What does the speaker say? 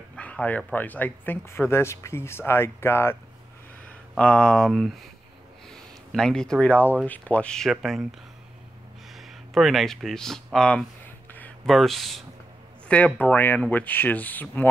Higher price. I think for this piece I got $93 plus shipping. Very nice piece. Versus their brand, which is more